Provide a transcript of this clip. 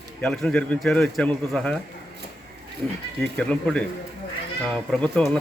Election జరిపించారు హెచ్ఎంలతో సహా. ఈ కిర్లంపూడి ప్రభుత్వం ఉన్న.